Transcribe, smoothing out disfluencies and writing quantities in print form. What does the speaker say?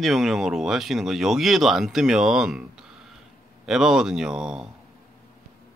명령어로 할 수 있는 거지. 여기에도 안 뜨면 에바거든요.